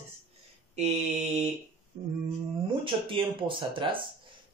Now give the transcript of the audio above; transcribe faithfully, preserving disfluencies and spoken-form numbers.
Eh, mucho tiempos atrás.